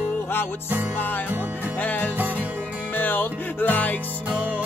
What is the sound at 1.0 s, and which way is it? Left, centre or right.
Music, left.